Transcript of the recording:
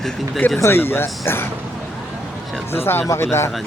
Titinda dyan sa labas. Shout out nga pala Sasama kita. sa kanya.